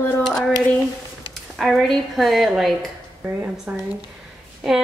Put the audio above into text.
Little already. I already put like, I'm sorry. And